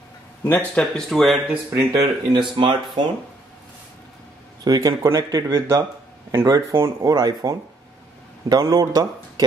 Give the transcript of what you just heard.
Next step is to add this printer in a smartphone. So you can connect it with the Android phone or iPhone. Download the